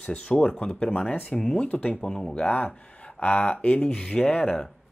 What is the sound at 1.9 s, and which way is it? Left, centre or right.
Speech, centre.